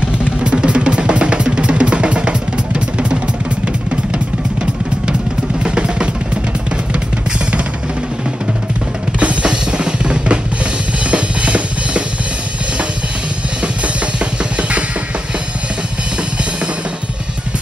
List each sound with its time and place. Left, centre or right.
0.0 s drum: right
5.6 s drum kit: right
9.2 s drum kit: right
9.5 s drum kit: right
14.6 s drum: right